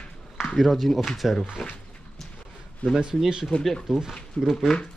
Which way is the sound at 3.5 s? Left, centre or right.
Left.